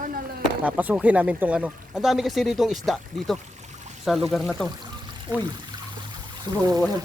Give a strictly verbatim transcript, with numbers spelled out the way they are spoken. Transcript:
Papasukin namin tong ano. Ang dami kasi ditong isda dito sa lugar na to. Uy. So, ayan.